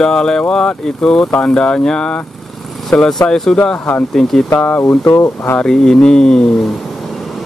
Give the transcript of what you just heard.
Sudah lewat, itu tandanya selesai sudah hunting kita untuk hari ini.